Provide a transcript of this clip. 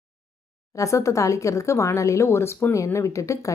ரசத்தை தாளிக்கிறதுக்கு வாணலியில் ஒரு ஸ்பூன் எண்ணெய் விட்டுட்டு.